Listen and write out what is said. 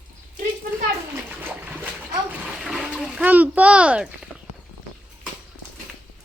Fridge पण काढून. Comfort.